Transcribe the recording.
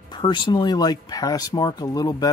Personally like Passmark a little better.